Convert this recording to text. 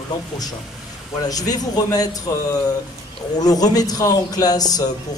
L'an prochain. Voilà, je vais vous remettre, on le remettra en classe pour